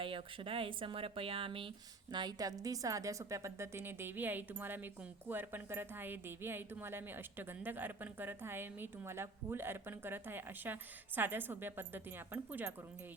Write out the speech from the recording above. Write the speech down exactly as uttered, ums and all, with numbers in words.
अक्षदाय समर्पयामी. ना इथं अगदी साध्या सोप्या पद्धतीने देवी आई तुम्हाला मी कुंकू अर्पण करत आहे, देवी आई तुम्हाला मी अष्टगंधक अर्पण करत आहे, मी तुम्हाला फूल अर्पण करत आहे. अशा साध्या सोप्या पद्धतीने आपण पूजा करून घ्यायची.